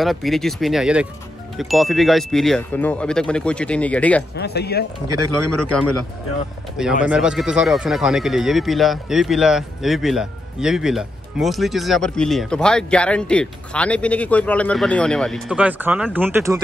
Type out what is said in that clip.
ना पीली चीज़ पीनी है, ये देख ये कॉफ़ी भी गाइस पी लिया, तो नो अभी तक मैंने कोई चीटिंग नहीं किया, ठीक है? हाँ सही है। ये देख लोगे मेरे को क्या मिला। क्या? तो यहाँ पर मेरे पास कितने सारे ऑप्शन है खाने के लिए, ये भी पीला है, ये भी पीला है, ये भी पीला है, ये भी पीला है, मोस्टली चीज़ें यहाँ पर पीली हैं। तो भाई गारंटीड खाने पीने की कोई प्रॉब्लम मेरे को नहीं होने वाली। तो गाइस खाना ढूंढते ढूंढते।